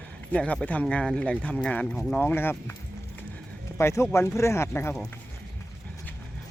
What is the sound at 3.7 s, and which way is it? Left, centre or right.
Speech, left.